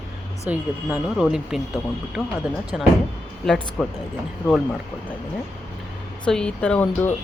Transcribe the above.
So ಈಗ ನಾನು rolling pin ತೊಗೊಂಡ್ಬಿಟ್ಟು ಅದನ್ನು ಚೆನ್ನಾಗಿ ಲಟ್ಸ್ಕೊಳ್ತಾ ಇದ್ದೀನಿ, ರೋಲ್ ಮಾಡ್ಕೊಳ್ತಾ ಇದ್ದೀನಿ. ಸೊ ಈ ಥರ ಒಂದು.